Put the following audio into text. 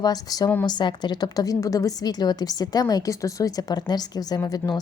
Вас в сьомому секторі, тобто він буде висвітлювати всі теми, які стосуються партнерських взаємовідносин.